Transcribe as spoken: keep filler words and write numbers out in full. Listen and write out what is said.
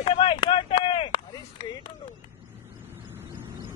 Bye, shot.